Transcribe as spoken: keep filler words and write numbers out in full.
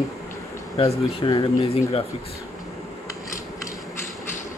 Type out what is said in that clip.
Resolution and amazing graphics.